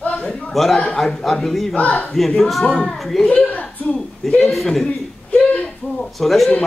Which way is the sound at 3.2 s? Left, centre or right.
Left.